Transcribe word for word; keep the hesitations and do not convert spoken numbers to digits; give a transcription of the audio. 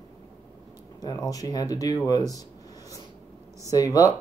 That all she had to do was save up.